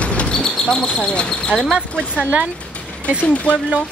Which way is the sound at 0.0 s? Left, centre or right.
Left.